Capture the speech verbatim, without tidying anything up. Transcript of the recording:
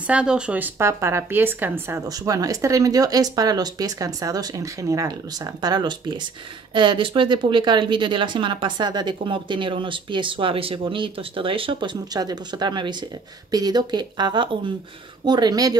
O spa para pies cansados. Bueno, este remedio es para los pies cansados en general, o sea, para los pies. Eh, después de publicar el vídeo de la semana pasada de cómo obtener unos pies suaves y bonitos, todo eso, pues muchas de vosotras me habéis pedido que haga un, un remedio.